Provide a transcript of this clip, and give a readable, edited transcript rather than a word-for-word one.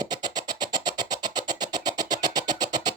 (no speech)